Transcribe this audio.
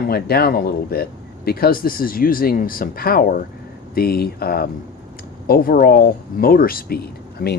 Went down a little bit. Because this is using some power, the overall motor speed, I mean,